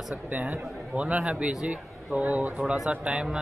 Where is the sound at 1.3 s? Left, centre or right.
Right.